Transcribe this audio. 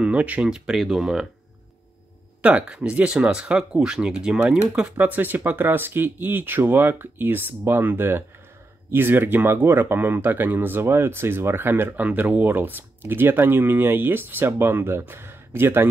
Но что-нибудь придумаю. Так, здесь у нас хакушник Демонюка в процессе покраски и чувак из банды Изверги Магора, по-моему, так они называются, из Warhammer Underworlds. Где-то они у меня есть, вся банда, где-то они